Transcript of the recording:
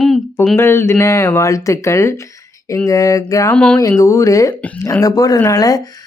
பொங்கல் தின வாழ்த்துக்கள். எங்கள் கிராமம், எங்கள் ஊர், அங்கே போகிறதுனால.